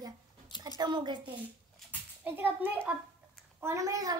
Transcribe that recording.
खत्म हो गया तेल। अपने और मेरे।